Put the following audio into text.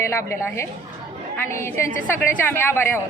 लाभलेलं आहे आणि त्यांचे सगळ्याचे आम्ही आभारी आहोत.